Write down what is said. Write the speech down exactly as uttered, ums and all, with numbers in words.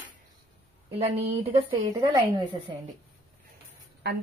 ఇలా నీట్గా స్ట్రైట్గా లైన్ వేసేసేయండి.